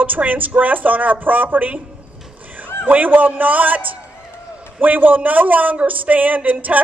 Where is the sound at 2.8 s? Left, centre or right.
Right.